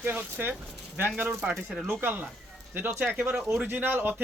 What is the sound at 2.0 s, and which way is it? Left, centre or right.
A man's voice, right.